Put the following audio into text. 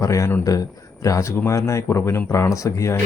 പറയാനുണ്ട്. രാജകുമാരനായ കുറവനും പ്രാണസഖിയായ